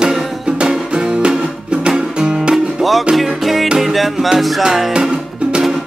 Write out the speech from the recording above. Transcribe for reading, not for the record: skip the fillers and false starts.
Walk your Katie down my side.